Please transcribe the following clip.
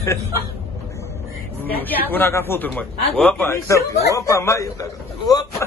Shiku na ka futur, moj. Opa, opa, maj, opa.